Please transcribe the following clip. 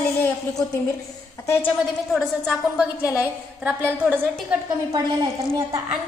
आलेली आहे आपली कोथिंबीर. आता ह्याच्यामध्ये मी थोडंसं चाकून बघितलेलं आहे, तर आपल्याला थोडंसं तिखट कमी पडलेलं आहे, तर मी आता आणखी.